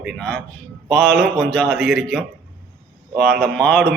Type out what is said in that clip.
அப்படின்னா பாலும் கொஞ்சம் அதிகரிக்கும். அந்த மாடு.